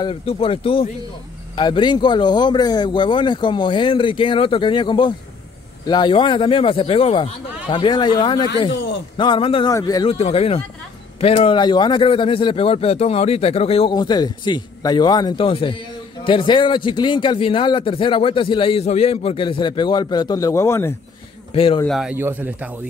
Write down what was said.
Al tú por el tú. Al brinco, a los hombres huevones como Henry. ¿Quién era el otro que venía con vos? La Joana también va, se pegó, va. También la Joana que... No, Armando no, el último que vino. Pero la Joana creo que también se le pegó al pelotón ahorita, creo que llegó con ustedes. Sí, la Joana entonces. Tercera la Chiclín, que al final la tercera vuelta sí la hizo bien porque se le pegó al pelotón del huevones. Pero la yo se le está jodiendo.